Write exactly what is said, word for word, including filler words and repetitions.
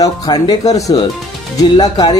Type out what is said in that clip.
Khandekar sir, जिल्हा कार्य.